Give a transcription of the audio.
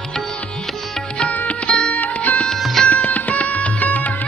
(no speech)